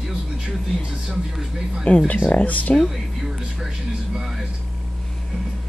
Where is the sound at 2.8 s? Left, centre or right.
Centre.